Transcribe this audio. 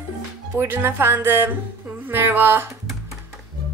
Buyurun efendim. Merhaba.